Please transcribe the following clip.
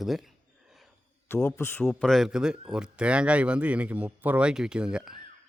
இது தோப்பு சூப்பராக இருக்குது. ஒரு தேங்காய் வந்து இன்றைக்கி 30 ரூபாய்க்கு விற்கிதுங்க.